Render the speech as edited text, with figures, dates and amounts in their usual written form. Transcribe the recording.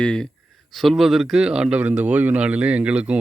சொல்வதற்கு ஆண்டவர் இந்த ஓய்வு நாளிலே எங்களுக்கும்.